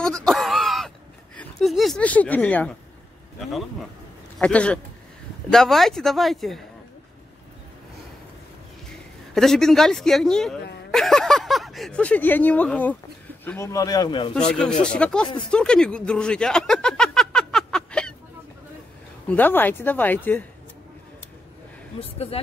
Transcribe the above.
Не смешите меня. Mı? Yakalım mı? Это же... Давайте, давайте. Это же бенгальские огни. Слушайте, я не могу. Şu mumları yakmayalım. Слушайте, как классно с турками дружить, а? Ну, давайте, давайте. Мы же сказали.